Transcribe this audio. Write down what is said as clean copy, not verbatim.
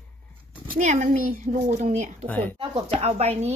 เนี่ยมันมีรูตรงเนี้ยทุกคนเรากบจะเอาใบนี้